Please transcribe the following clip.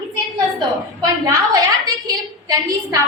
येत नसतं, पण या वयात देखील त्यांनी.